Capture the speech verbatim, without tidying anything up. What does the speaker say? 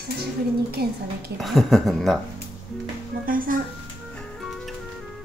久しぶりに検査できる。な。もかさん。